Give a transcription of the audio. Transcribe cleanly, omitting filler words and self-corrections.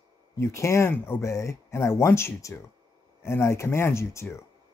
You can obey, and I want you to, and I command you to.